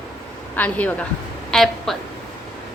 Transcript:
आणि हे बघा, ॲपल.